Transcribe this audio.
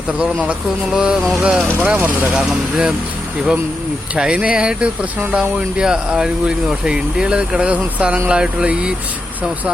എത്രത്തോളം നടക്കുമെന്നുള്ളത് നമുക്ക് പറയാൻ പറ്റത്തില്ല. കാരണം ഇതിന് ഇപ്പം ചൈനയായിട്ട് പ്രശ്നം ഉണ്ടാകുമ്പോൾ ഇന്ത്യ അനുകൂലിക്കുന്നു. പക്ഷേ ഇന്ത്യയിലെ ഘടക സംസ്ഥാനങ്ങളായിട്ടുള്ള ഈ